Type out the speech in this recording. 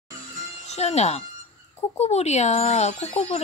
수연아, 코코볼이야. 코코볼.